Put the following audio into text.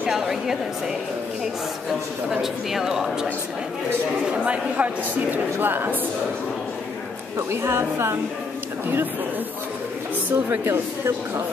Gallery here, there's a case with a bunch of Niello objects in it. It might be hard to see through the glass, but we have a beautiful silver gilt hilt collar.